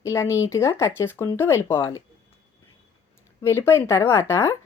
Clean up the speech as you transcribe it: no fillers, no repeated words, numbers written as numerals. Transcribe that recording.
ఇలా నీట్గా కట్ చేసుకుంటూ వెళ్ళిపోవాలి. వెళ్ళిపోయిన తర్వాత.